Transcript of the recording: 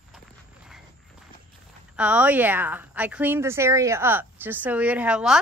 Oh yeah, I cleaned this area up just so we would have lots